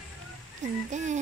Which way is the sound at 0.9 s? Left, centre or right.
Right.